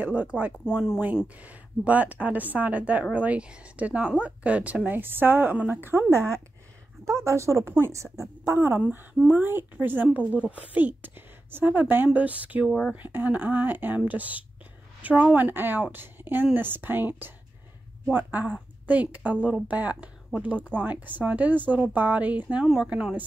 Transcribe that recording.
It looked like one wing, but I decided that really did not look good to me. So I'm going to come back. I thought those little points at the bottom might resemble little feet. So I have a bamboo skewer, and I am just drawing out in this paint what I think a little bat would look like. So I did his little body. Now I'm working on his